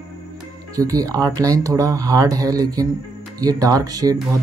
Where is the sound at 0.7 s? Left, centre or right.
Centre.